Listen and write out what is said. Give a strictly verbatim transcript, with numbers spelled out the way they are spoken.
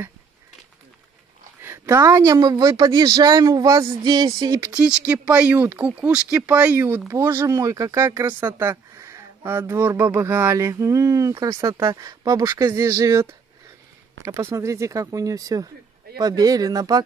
Таня, мы подъезжаем, у вас здесь и птички поют, кукушки поют. Боже мой, какая красота. А, двор бабы Гали. М-м, красота. Бабушка здесь живет. А посмотрите, как у нее все побелено.